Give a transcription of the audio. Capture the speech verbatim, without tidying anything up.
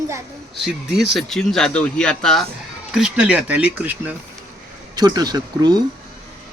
सिद्धी सचिन जाधव ही आता कृष्ण लिहित आहे. लिह कृष्ण, छोटस कृ.